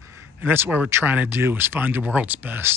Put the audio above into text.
And that's what we're trying to do, is find the world's best.